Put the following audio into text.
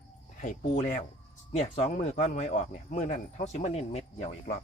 ให้ปูแล้วเนี่ยสองมือก้อนหวยออกเนี่ยมือนั่นเขาสิมาเน้นเม็ดเดียวอีกรอบ